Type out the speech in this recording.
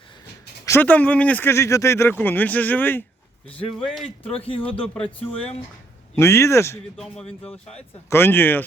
Що там ви мені скажіть, отей дракон? Він ще живий? Живий, трохи його допрацюємо. Ну їдеш? Чи відомо, він залишається? Конечно.